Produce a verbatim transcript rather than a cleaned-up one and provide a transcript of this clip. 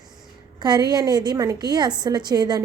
Curry అనేది మనకి అస్సలు చేదు.